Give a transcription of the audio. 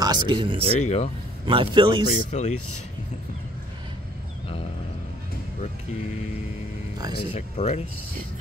Hoskins. There you go. My Phillies. For your Phillies. Rookie Isaac Paredes.